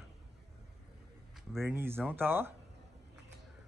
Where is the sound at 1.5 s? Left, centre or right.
Centre.